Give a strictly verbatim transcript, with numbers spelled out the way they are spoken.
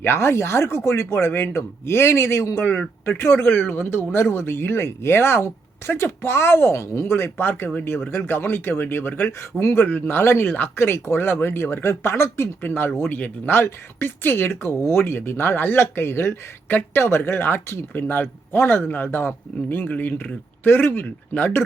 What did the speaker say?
யார் யாருக்கு கொல்லி போட வேண்டும்? ஏன் இதை உங்கள் பெற்றோர்கள் வந்து உணர்வது இல்லை? ஏன்னா அவங்க செஞ்ச பாவம். உங்களை பார்க்க வேண்டியவர்கள், கவனிக்க வேண்டியவர்கள், உங்கள் நலனில் அக்கறை கொள்ள வேண்டியவர்கள் பணத்தின் பின்னால் ஓடியதினால், பிச்சை எடுக்க ஓடியதினால், அல்லக்கைகள் கெட்டவர்கள் ஆட்சியின் பின்னால் போனதினால் தான் நீங்கள் இன்று தெருவில் நடு.